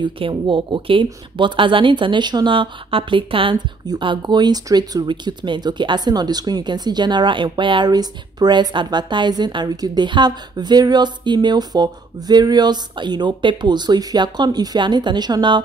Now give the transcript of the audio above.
You can work, okay? But as an international applicant, you are going straight to recruitment, okay? As seen on the screen, you can see general inquiries, press, advertising, and recruit. They have various email for various, you know, purpose. So if you are an international